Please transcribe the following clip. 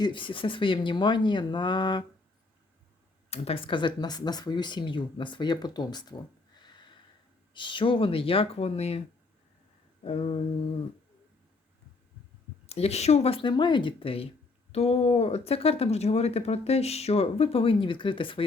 Все своє внимание на, так сказати, на свою сім'ю, на своє потомство. Що вони, як вони. Якщо у вас немає дітей, то ця карта може говорити про те, що ви повинні відкрити своє.